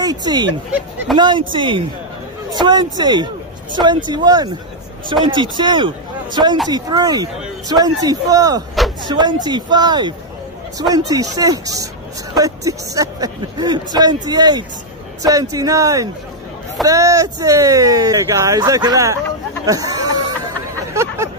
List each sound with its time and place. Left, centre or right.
0.0 s speech: centre
0.7 s speech: centre
1.1 s speech: centre
20.9 s hubbub: centre